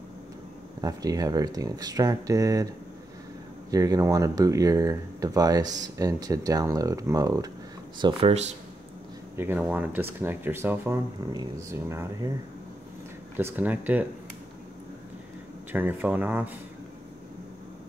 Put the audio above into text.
After you have everything extracted, you're going to want to boot your device into download mode. So first, you're going to want to disconnect your cell phone. Let me zoom out of here. Disconnect it. Turn your phone off.